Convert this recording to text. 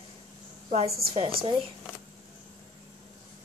Rises first, ready?